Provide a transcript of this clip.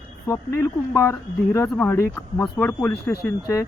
स्वप्नील कुंभार, Dheeraj Mahadik, Mhaswad police स्टेशनचे.